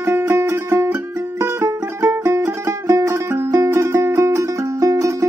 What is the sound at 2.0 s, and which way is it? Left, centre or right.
Music, right.